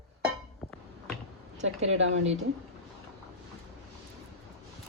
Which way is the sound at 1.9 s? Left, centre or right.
Right.